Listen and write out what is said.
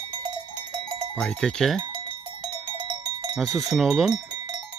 Bayteke. Nasılsın oğlum?